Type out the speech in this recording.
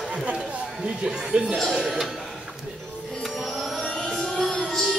DJ, spin that.